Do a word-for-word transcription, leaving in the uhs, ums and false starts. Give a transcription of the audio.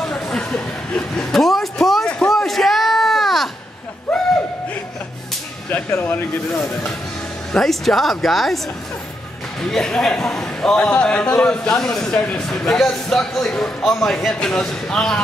Push, push, push, yeah! Jack kind of wanted to get it on there. Nice job, guys. Yeah. Oh, I thought, I thought it was done when it started to slip. It got stuck like on my hip and I was like, ah.